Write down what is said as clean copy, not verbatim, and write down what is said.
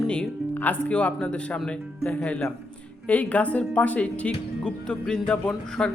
আজকেও আপনাদের সামনে দেখাইলাম। এই গাছের পাশেই ঠিক গুপ্ত বৃন্দাবন।